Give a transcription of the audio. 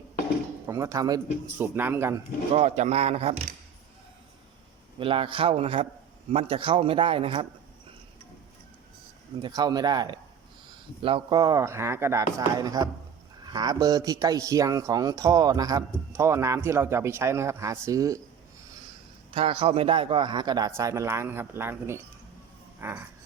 ผมก็ทำให้สูบน้ำกัน ก็จะมานะครับ เวลาเข้านะครับ มันจะเข้าไม่ได้นะครับ มันจะเข้าไม่ได้ เราก็หากระดาษทรายนะครับ หาเบอร์ที่ใกล้เคียงของท่อนะครับ ท่อน้ำที่เราจะไปใช้นะครับ หาซื้อ ถ้าเข้าไม่ได้ก็หากระดาษทรายมาล้างนะครับ ล้างตัวนี้